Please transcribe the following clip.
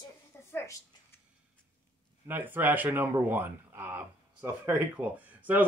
The first. Night Thrasher number 1. So very cool. So that was